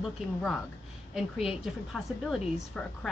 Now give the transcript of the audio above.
Looking rug and create different possibilities for a craft.